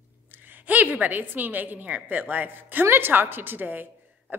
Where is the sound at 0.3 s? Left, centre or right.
Right.